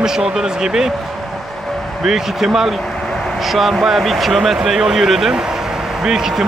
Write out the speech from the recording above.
Görmüş olduğunuz gibi büyük ihtimal şu an baya bir kilometre yol yürüdüm. Büyük ihtimal.